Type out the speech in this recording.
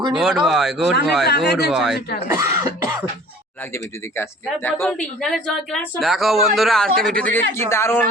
Good boy, good boy, good boy. লাগছে মিঠু দিকে আজকে। দেখো দেখো বন্ধুরা, আজকে মিঠু দিকে কি দারুণ।